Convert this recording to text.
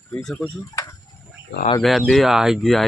જોઈ શકો છો. આ ગયા દે, આ ગયા.